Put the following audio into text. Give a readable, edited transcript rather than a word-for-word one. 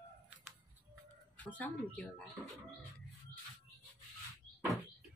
Còn sớm mình chừa lại.